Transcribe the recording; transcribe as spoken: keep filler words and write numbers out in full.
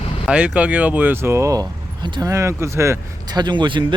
과일 가게가 보여서 한참 헤맨 끝에 찾은 곳인데.